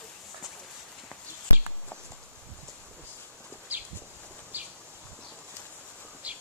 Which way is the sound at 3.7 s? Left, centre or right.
Right.